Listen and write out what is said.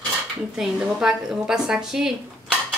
Entendo. Eu vou passar aqui.